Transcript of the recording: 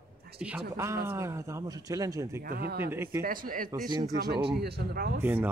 Ich hab, da haben wir schon Challenge entdeckt, da hinten in der Ecke. Special Edition Da sehen Sie schon oben. Hier schon raus. Genau.